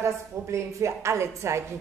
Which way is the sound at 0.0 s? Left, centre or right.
Right.